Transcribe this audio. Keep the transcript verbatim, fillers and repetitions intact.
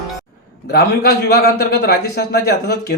ग्रामविकास विभागांतर्गत राज्य शासनाच्या तसंच केंद्र.